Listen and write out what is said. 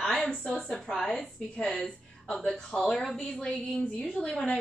I am so surprised because of the color of these leggings. Usually when I